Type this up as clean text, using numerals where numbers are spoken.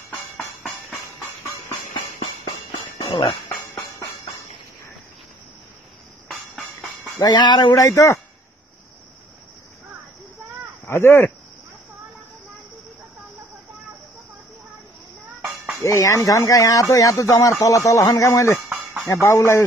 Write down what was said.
ल यहाँ आएर उडाइ त। हजुर। ए यहाँ नि छन् का, यहाँ त जमार तल तल छन् का। मैले यहाँ बाबुलाई।